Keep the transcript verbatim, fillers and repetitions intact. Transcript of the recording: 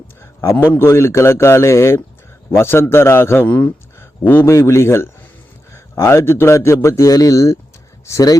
அம்மன் கோயில் கிழக்காலே, வசந்த ராகம், ஊமை விழிகள். ஆயிரத்தி தொள்ளாயிரத்தி எண்பத்தி ஏழில் சிறை.